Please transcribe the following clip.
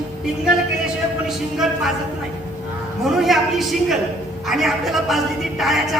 टिंगल केल्याशिवाय कोणी शिंगल पाजत नाही, म्हणून ही आपली शिंगल आणि आपल्याला पाजली ती टाळ्याच्या.